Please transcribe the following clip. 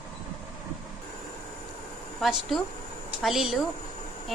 First పల్లీలు.